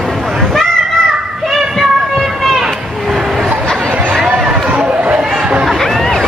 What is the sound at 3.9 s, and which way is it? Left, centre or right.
Chatter, right.